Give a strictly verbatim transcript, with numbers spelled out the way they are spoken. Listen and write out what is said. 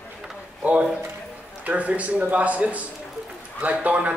Oh, they're fixing the baskets like Donna.